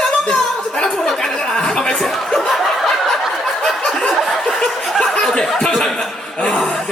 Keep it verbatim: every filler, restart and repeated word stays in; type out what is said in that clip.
네. 나랑 통화밖에 안 하잖아. 가만히 있어. 오케이, 감사합니다. 아.